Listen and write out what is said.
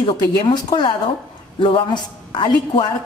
Que ya hemos colado, lo vamos a licuar.